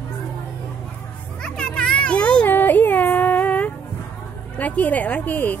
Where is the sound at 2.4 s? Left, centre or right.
Left.